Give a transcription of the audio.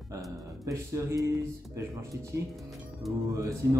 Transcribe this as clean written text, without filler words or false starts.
Pêche cerise, pêche blanche litchi, ou sinon.